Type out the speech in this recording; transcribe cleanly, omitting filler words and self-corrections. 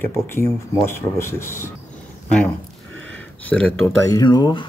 Daqui a pouquinho eu mostro pra vocês. Aí, ó. O seletor tá aí de novo.